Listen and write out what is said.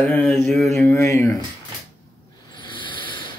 Dooni mayno.